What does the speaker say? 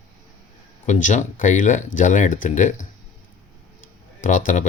கொஞ்சம் கையில் ஜலம் எடுத்துட்டு பிரார்த்தனை.